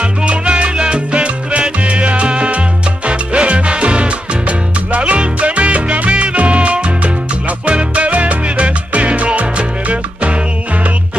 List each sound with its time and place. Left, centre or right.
0.0 s salsa music: right
3.1 s music: right